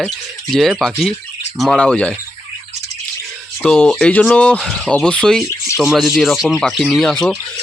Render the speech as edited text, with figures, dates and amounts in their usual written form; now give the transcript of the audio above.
যে পাখি মারাও যায়। তো এই জন্য অবশ্যই তোমরা যদি এরকম পাখি নিয়ে আসো,